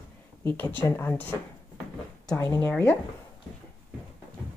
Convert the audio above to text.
the kitchen and dining area.